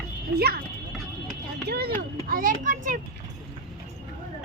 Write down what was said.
చూడు, అదే కొంచెం.